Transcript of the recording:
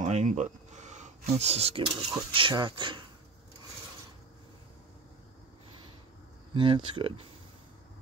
But let's just give it a quick check. Yeah, it's good.